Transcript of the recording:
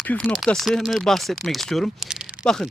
Püf noktasını bahsetmek istiyorum. Bakın.